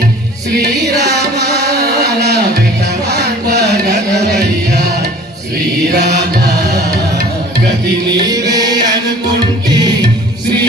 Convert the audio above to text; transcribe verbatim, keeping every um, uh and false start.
శ్రీరామ, నా వెతవాంపగదవయ్యా శ్రీరామ. గతి నీవే అనుకుంటే శ్రీ.